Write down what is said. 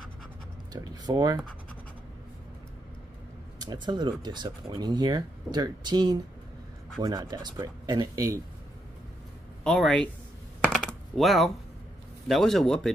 34. That's a little disappointing here. 13. We're not desperate. And an 8. All right. Well, that was a whooping.